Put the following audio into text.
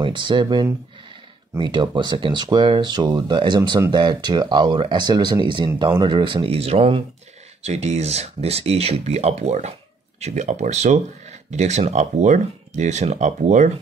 0.7 meter per second square. So the assumption that our acceleration is in downward direction is wrong. So it is, this A should be upward, should be upward. So direction upward, direction upward.